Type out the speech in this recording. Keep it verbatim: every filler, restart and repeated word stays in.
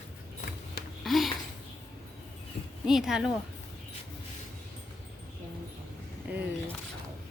นี่ทาโร่ เออ